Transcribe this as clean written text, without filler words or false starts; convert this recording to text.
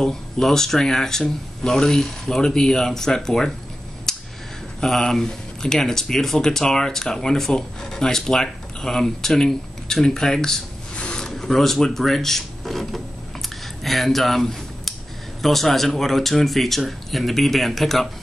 Low string action, low to the fretboard. Again, it's a beautiful guitar. It's got wonderful, nice black tuning pegs, rosewood bridge, and it also has an auto tune feature in the B-band pickup.